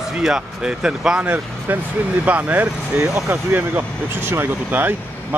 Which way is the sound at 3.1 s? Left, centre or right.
Right.